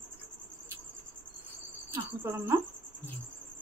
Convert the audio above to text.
এখন গরম না?